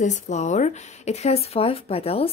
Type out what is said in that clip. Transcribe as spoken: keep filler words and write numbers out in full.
This flower, it has five petals.